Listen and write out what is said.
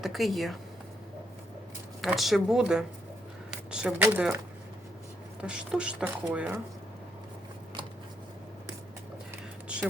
Таки є. А чи буде? Чи буде? Та що ж такое? Чи